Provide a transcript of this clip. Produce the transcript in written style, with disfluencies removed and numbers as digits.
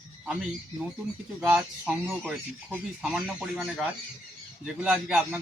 আমি নতুন কিছু গাছ সংগ্রহ করেছি, খুবই সামান্য পরিমাণে গাছ, যেগুলো আজকে আপনাদের।